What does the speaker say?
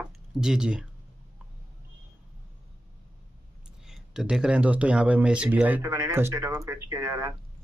जी जी। तो देख रहे हैं दोस्तों, यहाँ पर मैं SBI data को फेच किया जा रहा है।